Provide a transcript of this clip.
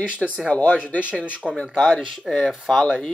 Visto esse relógio, deixa aí nos comentários, fala aí.